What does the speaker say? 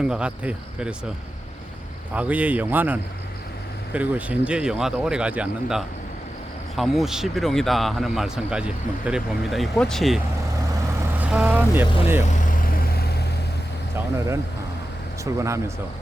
것 같아요. 그래서 과거의 영화는 그리고 현재의 영화도 오래 가지 않는다. 화무 11홍이다 하는 말씀까지 한번 드려봅니다. 이 꽃이 참 예쁘네요. 자, 오늘은 출근하면서.